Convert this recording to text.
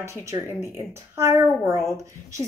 Teacher in the entire world. She's